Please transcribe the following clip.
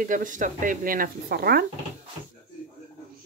باش تطيب لينا في الفران.